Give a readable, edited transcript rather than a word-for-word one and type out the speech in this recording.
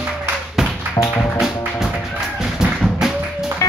(no speech)